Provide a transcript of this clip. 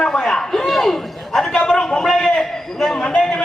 போயா. அதுக்கப்புறம் பொம்பளைக்கு இந்த மண்டைக்கு.